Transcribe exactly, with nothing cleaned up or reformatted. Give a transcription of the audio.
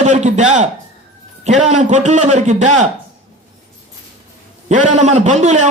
దొరికిద్దా? కిరాణం కొట్టుల్లో దొరికిద్దా? ఎవరైనా మన బంధువులు?